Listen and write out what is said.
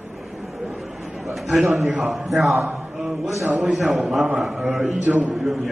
台长你好。你好。我想问一下我妈妈，1956年。